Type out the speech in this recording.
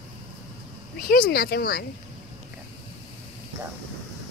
Here's another one. Go. Go.